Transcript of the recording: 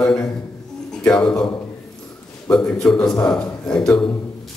में क्या बताऊं, बस एक छोटा सा एक्टर हूँ।